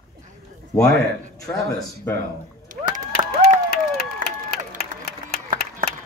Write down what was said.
Wyatt Travis Bell.